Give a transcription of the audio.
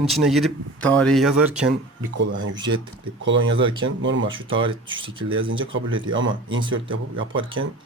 İçine girip tarihi yazarken bir kolon, yani hücreye tıklayıp kolon yazarken normal şu tarih şu şekilde yazınca kabul ediyor ama insert yaparken.